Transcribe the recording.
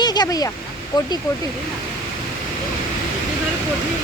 है क्या भैया? कोटी कोटी.